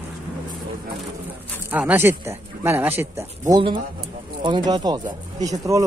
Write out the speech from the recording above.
Ha, mana shu yerda. Mana shu yerda. Bo'ldimi? Qolgan joyi toza. Tekshirtirib.